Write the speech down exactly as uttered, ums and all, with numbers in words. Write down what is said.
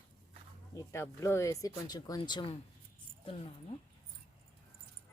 ఈ టబ్లో వేసి కొంచెం కొంచెం ఇస్తున్నాను.